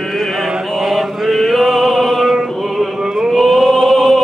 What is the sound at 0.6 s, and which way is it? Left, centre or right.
Chant, centre.